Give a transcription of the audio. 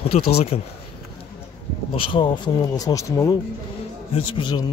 Өтө таза экен. Башка автоунааларга салыштырмалуу эч бир жеринде.